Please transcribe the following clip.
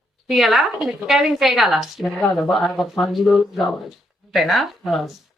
తీయాలా మిరపకాయలు? ఇంకా వేగాల? వేగాలి, బాగా పండు కావాలి. అంతేనా? ఆ.